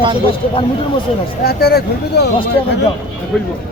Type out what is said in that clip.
10 টাকা পান মুঠের মধ্যে 10 টাকা দাও।